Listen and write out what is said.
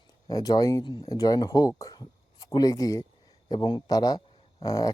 Join হোক স্কুলে গিয়ে এবং তারা।